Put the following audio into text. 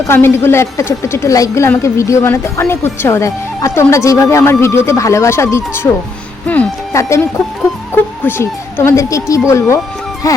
কমেন্টগুলো, একটা ছোট্ট ছোট্ট লাইকগুলো আমাকে ভিডিও বানাতে অনেক উৎসাহ দেয়। আর তোমরা যেভাবে আমার ভিডিওতে ভালোবাসা দিচ্ছ, তাতে আমি খুব খুব খুব খুশি। তোমাদেরকে কি বলবো, হ্যাঁ।